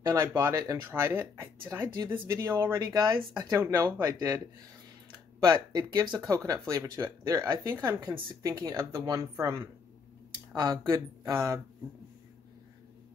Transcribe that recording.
And I bought it and tried it. Did I do this video already, guys? I don't know if I did. But it gives a coconut flavor to it. There, I think I'm thinking of the one from Good.